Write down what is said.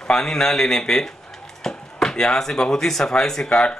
पानी ना लेने पे यहाँ से बहुत ही सफाई से काट।